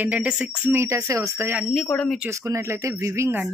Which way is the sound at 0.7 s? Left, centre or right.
Right.